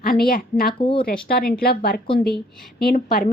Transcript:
అన్నయ్య, నాకు రెస్టారెంట్లో వర్క్ ఉంది, నేను